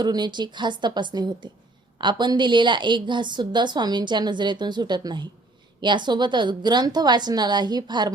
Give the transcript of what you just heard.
करुणेची खास तपासणी होते. आपण दिलेला एक घाससुद्धा स्वामींच्या नजरेतून सुटत नाही. यासोबतच ग्रंथ वाचनालाही फार.